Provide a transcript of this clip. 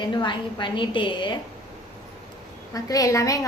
வாங்கி பண்ணிட்டு மக்களே எல்லாமே எங்கள்.